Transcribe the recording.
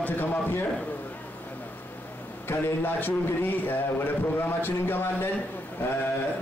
To come up here. ከሌላችሁ እንግዲህ ወደ ፕሮግራማችን እንገባለን።